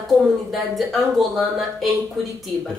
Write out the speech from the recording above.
Comunidade angolana em Curitiba.